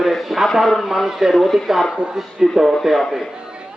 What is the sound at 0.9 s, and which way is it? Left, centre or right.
Speech, centre.